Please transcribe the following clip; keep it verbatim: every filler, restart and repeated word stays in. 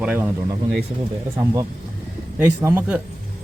കുറേ വന്നിട്ടുണ്ട്. അപ്പം ഗൈസ്, അപ്പോൾ വേറെ സംഭവം ഗൈസ്, നമുക്ക്.